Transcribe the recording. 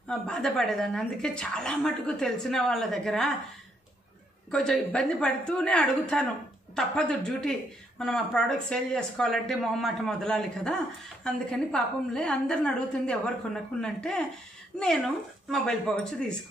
బాధపడేదాన్ని. అందుకే చాలా మటుకు తెలిసిన వాళ్ళ దగ్గర కొంచెం ఇబ్బంది పడుతూనే అడుగుతాను, తప్పదు డ్యూటీ, మనం ఆ ప్రోడక్ట్ సేల్ చేసుకోవాలంటే మొహమాట మొదలాలి కదా. అందుకని పాపంలే అందరిని అడుగుతుంది, ఎవరు కొనకుండంటే నేను మొబైల్ పౌచ్ తీసుకున్నాను.